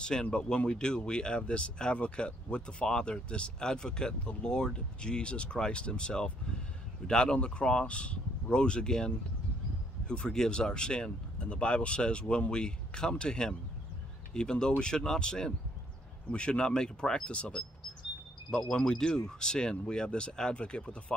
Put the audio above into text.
Sin, but when we do, we have this advocate with the Father, this advocate, the Lord Jesus Christ himself, who died on the cross, rose again, who forgives our sin. And the Bible says when we come to him, even though we should not sin, and we should not make a practice of it, but when we do sin, we have this advocate with the Father.